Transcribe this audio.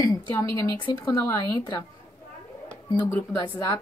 Tem uma amiga minha que sempre quando ela entra no grupo do WhatsApp,